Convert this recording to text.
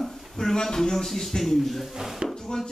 훌륭한 운영 시스템입니다. 두 번째.